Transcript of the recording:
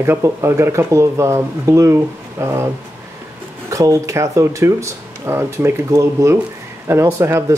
I got a couple of blue cold cathode tubes to make it glow blue, and I also have